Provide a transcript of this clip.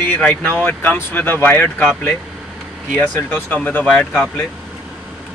Right now it comes with a wired CarPlay. Kia Seltos come with a wired CarPlay.